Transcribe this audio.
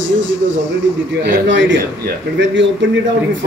Used, it was already deteriorated. I have no idea. But when we opened it out, we